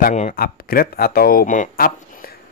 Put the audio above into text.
mengupgrade atau meng-up.